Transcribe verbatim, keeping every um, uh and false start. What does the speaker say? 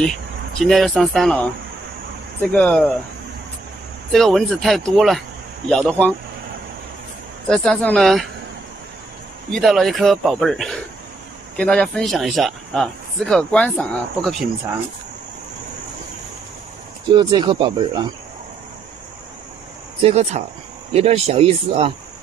今天又上山了啊！这个这个蚊子太多了，咬得慌。在山上呢，遇到了一颗宝贝儿，跟大家分享一下啊，只可观赏啊，不可品尝。就是这颗宝贝儿啊，这棵草有点小意思啊。